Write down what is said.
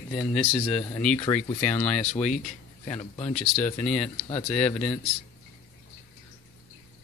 Then this is a new creek we found last week. Found a bunch of stuff in it, lots of evidence.